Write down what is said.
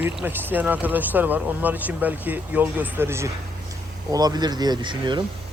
Büyütmek isteyen arkadaşlar var. Onlar için belki yol gösterici olabilir diye düşünüyorum.